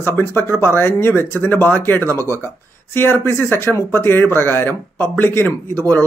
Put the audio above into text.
Sub inspector പറഞ്ഞു വെച്ചതിന്റെ ബാക്കിയായിട്ട് നമുക്ക് വെക്കാം. CrPC section 37 പ്രകാരം പബ്ലിക്കിനും ഇതുപോലുള്ള